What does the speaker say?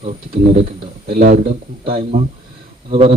പ്രവർത്തിക്കുന്നവരൊക്കെ ഉണ്ട്. അപ്പോൾ എല്ലാവരുടെയും കൂട്ടായ്മ എന്ന് പറയുന്നത്.